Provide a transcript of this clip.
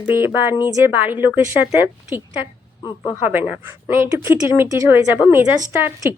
বা নিজের বাড়ির লোকের সাথে ঠিকঠাক হবে না, মানে একটু খিটিরমিটির হয়ে যাব, মেজাজটা ঠিক।